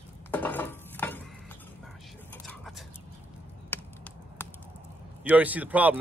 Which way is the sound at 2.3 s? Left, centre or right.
Centre.